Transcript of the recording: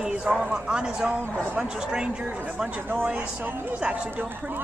He's all on his own with a bunch of strangers and a bunch of noise, so he's actually doing pretty